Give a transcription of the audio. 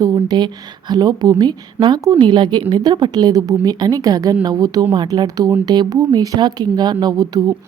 ఉంటే, హలో భూమి, నాకు నీలాగే నిద్ర పట్టలేదు భూమి అని గగన్ నవ్వుతూ మాట్లాడుతూ ఉంటే భూమి షాకింగ్గా నవ్వుతూ.